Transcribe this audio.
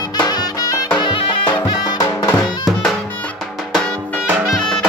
(no speech)